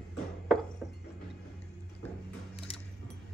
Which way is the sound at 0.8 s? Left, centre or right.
Centre.